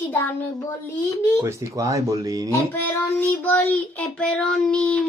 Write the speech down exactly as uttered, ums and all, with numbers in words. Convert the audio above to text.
Ci danno i bollini. Questi qua, i bollini. E per ogni, boll- e per ogni